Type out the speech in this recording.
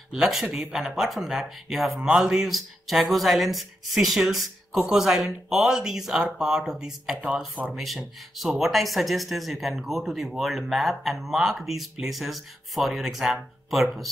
Lakshadweep, and apart from that, you have Maldives, Chagos Islands, Seychelles, Cocos Island. All these are part of this atoll formation. So what I suggest is you can go to the world map and mark these places for your exam purpose.